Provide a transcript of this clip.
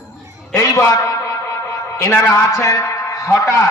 এইবার এনারা আছেন, হঠাৎ।